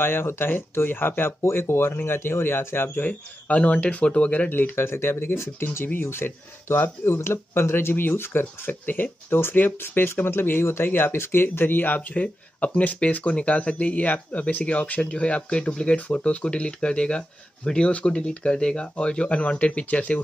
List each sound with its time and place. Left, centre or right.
0.0 s speech: left
3.0 s speech: left